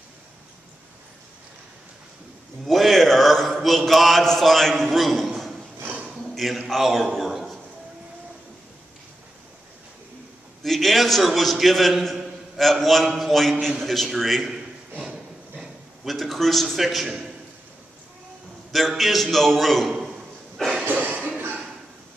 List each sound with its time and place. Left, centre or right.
2.6 s mantra: centre
4.2 s a man's voice: centre
10.6 s a man's voice: centre
15.6 s a man's voice: centre
18.7 s a man's voice: centre
20.6 s cough: centre
20.9 s a sound: right